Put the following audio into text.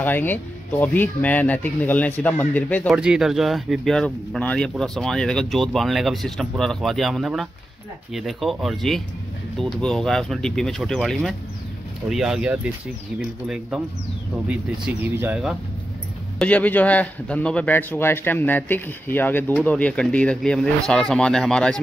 लगाएंगे। तो अभी मैं नैतिक निकलने सीधा मंदिर पे। तो और जी इधर जो है बिबियार बना दिया पूरा सामान, ये देखो जोत बांधने का भी सिस्टम पूरा रखवा दिया हमने अपना, ये देखो। और जी दूध भी होगा उसमें डिब्बी में छोटे वाली में, और ये आ गया देसी घी बिल्कुल एकदम, तो अभी देसी घी भी जाएगा। तो जी अभी जो है धन्नों पे बैठ चुका है इस टाइम नैतिक। ये आगे दूध और ये कंडी रख ली हमने, सारा सामान है हमारा इसमें।